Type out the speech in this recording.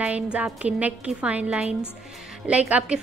Lines, आपकी नेक की fine lines, like आपके।